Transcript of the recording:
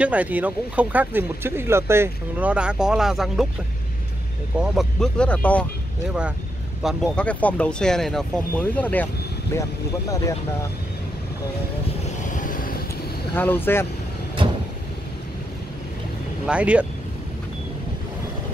Chiếc này thì nó cũng không khác gì một chiếc XLT, nó đã có la răng đúc này, có bậc bước rất là to. Thế và toàn bộ các cái form đầu xe này là form mới rất là đẹp, đèn thì vẫn là đèn halogen, lái điện.